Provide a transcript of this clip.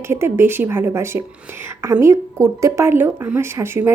খেতে বেশি ভালোবাসে। আমি করতে পারলেও আমার শাশুড়িমা।